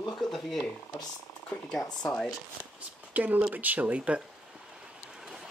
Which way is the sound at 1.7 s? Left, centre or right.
Centre.